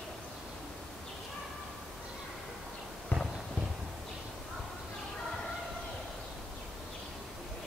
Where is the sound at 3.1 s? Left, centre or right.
Left.